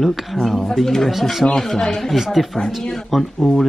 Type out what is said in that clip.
Look how the USSR flag is different on all